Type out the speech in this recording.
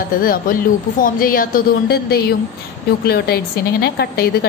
അപ്പോൾ loop form ചെയ്യാത്തത് കൊണ്ട് എന്ത് ചെയ്യും? ന്യൂക്ലിയോടൈഡ്സിനെ ഇങ്ങനെ കട്ട് ചെയ്ത്.